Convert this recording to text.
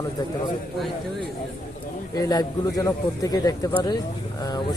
মানুষ দেখতে পাবে। এই লাইভগুলো যেন প্রত্যেকেই দেখতে পারে। অবশ্যই।